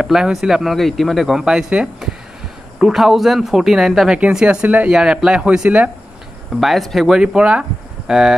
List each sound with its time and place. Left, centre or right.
0.0 s speech: centre
1.4 s speech: centre
4.8 s a man's voice: centre
6.5 s speech: centre
7.1 s a man's voice: centre